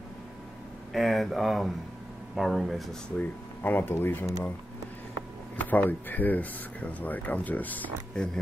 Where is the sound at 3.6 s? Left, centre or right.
Left.